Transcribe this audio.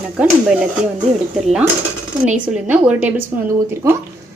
நம்ம எல்லாத்தையும் வந்து எடுத்துடலாம். நெய் சொல்லியிருந்தேன், 1 டேபிள் ஸ்பூன் வந்து ஊற்றிருக்கோம்.